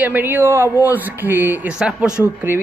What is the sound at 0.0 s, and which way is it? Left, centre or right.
Speech, right.